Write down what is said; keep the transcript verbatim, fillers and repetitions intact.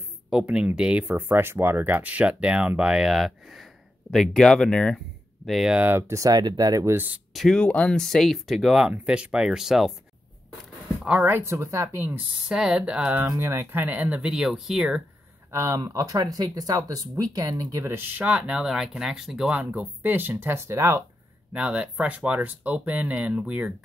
Opening day for freshwater got shut down by uh, the governor. They uh, decided that it was too unsafe to go out and fish by yourself. All right, so with that being said, uh, I'm gonna kinda end the video here. Um, I'll try to take this out this weekend and give it a shot now that I can actually go out and go fish and test it out. Now that freshwater's open and we are